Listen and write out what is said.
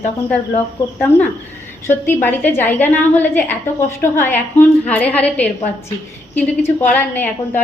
তখন তার ব্লগ করতাম না। সত্যি বাড়িতে জায়গা না হলে যে এত কষ্ট হয় এখন হাড়ে হাড়ে টের পাচ্ছি, কিন্তু কিছু করার নেই, এখন তো।